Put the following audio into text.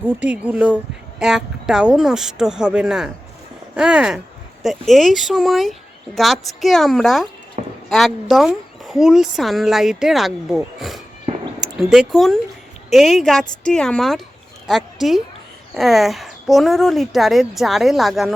গুটিগুলো একটাও নষ্ট হবে না। হ্যাঁ, তো এই সময় গাছকে আমরা একদম ফুল সানলাইটে রাখব। দেখুন, এই গাছটি আমার একটি 15 লিটারের জারে লাগানো।